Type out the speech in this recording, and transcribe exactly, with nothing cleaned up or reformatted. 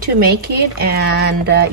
To make it, and uh,